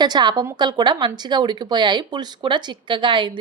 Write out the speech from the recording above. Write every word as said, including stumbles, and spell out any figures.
చేప ముక్కలు కూడా మంచిగా ఉడికిపోయాయి. పులుసు కూడా చిక్కగా అయింది.